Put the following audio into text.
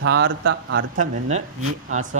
യഥാർത്ഥ അർത്ഥമെന്ന് ഈ.